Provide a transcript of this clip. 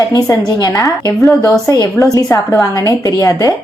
சட்னி செஞ்சீங்கன்னா எவ்வளோ தோசை எவ்வளோ இட்லி சாப்பிடுவாங்கன்னே தெரியாது.